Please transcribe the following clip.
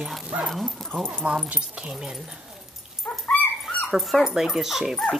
Yellow. Oh, Mom just came in. Her front leg is shaved.